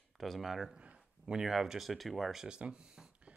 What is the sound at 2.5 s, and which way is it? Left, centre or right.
Speech, centre.